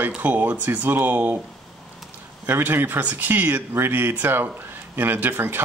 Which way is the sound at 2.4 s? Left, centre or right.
Right.